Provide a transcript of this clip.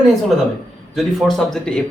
নিয়ে চলে যাবে। যদি ফোর্থ সাবজেক্টে এ।